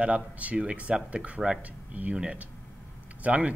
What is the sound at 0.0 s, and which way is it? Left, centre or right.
Speech, right.